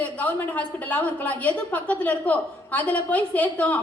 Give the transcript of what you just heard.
Government ஹாஸ்பிட்டலாகவும் இருக்கலாம். எது பக்கத்தில் இருக்கோ அதில் போய் சேர்த்தோம்.